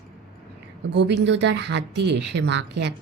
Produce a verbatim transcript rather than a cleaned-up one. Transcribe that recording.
গোবিন্দদার হাত দিয়ে সে মাকে এক।